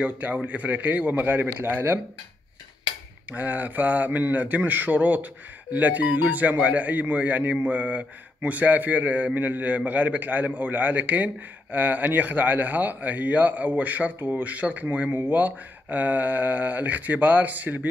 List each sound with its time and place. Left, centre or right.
0.0 s speech: right
3.3 s speech: right